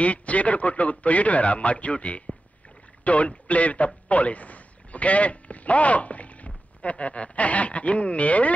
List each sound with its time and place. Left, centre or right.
0.0 s a man's voice: left